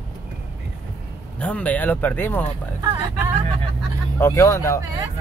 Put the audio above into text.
No, hombre, ya lo perdimos. ¿O qué onda?